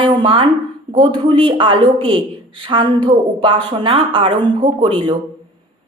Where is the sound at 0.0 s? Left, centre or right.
Right.